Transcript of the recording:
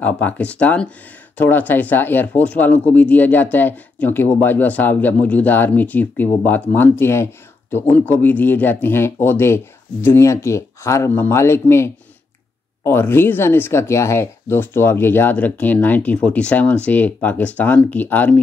Pakistan। थोड़ा सा हिस्सा एयरफोर्स वालों को भी दिया जाता है, क्योंकि वो बाजवा साहब या मौजूदा आर्मी चीफ की वो बात मानते हैं, तो उनको भी दिए जाते हैं ओहदे दुनिया के हर ममालिक में। और रीज़न इसका क्या है दोस्तों, आप ये याद रखें, 1947 से पाकिस्तान की आर्मी।